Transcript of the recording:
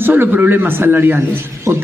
Solo problemas salariales.